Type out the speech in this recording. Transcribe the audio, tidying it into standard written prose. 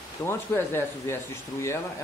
Então, antes que o exército viesse destruir ela,